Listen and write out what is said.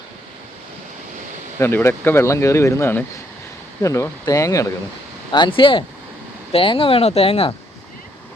ഇതുണ്ട്, ഇവിടെയൊക്കെ വെള്ളം കയറി വരുന്നതാണ്. ഇതുണ്ടോ തേങ്ങ കിടക്കുന്നത്. ആൻസിയേ, തേങ്ങ വേണോ? തേങ്ങ.